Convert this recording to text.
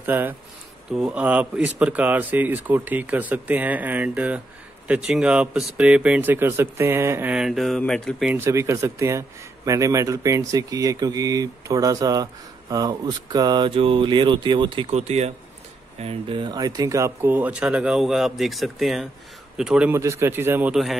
है। तो आप इस प्रकार से इसको ठीक कर सकते हैं एंड टचिंग आप स्प्रे पेंट से कर सकते हैं and metal paint से भी कर सकते हैं। मैंने मेटल पेंट से की है क्योंकि थोड़ा सा उसका जो लेयर होती है वो थिक होती है। And I think आपको अच्छा लगा होगा। आप देख सकते हैं जो थोड़े मोटे स्क्रैचेज हैं वो तो हैं।